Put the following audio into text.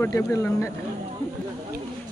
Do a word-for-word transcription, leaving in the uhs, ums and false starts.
எப்படி இல்லைன்னு.